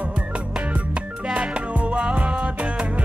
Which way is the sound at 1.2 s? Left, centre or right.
Right.